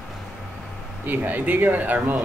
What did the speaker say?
Hija, y tiene que haber armado.